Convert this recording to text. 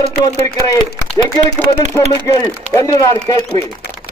இருந்து வந்திருக்கிறேன், எங்களுக்கு பதில் சொல்லுங்கள் என்று நான் கேட்பேன்.